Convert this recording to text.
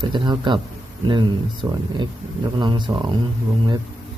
ก็จะเท่ากับ1ส่วน x ยกกำลังสองวงเล็บ